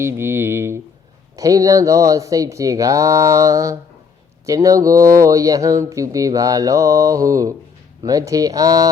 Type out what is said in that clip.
ပြီး ထိတ်လန့်သောစိတ်ဖြင့်ကာ ကျွန်ုပ်ကို ရဟန်းပြုပေးပါလောဟု မထေရ်အာ